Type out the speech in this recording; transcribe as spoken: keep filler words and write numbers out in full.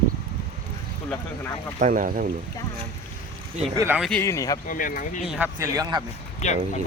คุณละเครื่องสนามครับ ตั้งหน้าทั้งหมด นี่คือหลังเวทีอยู่นี่ครับ ก็แมนหลังที่ นี่ครับเส้นเหลืองครับนี่ หลังเวที